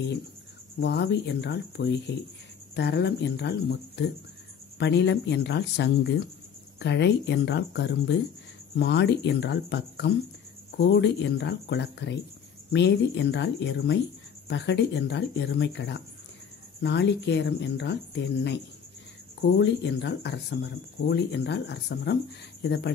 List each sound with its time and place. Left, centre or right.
0.7 s speech: left
19.6 s speech: left